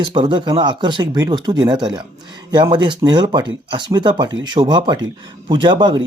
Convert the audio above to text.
स्पर्धकांना आकर्षक भेटवस्तू देण्यात आल्या. यामध्ये स्नेहल पाटील, अस्मिता पाटील, शोभा पाटील, पूजा बागडी.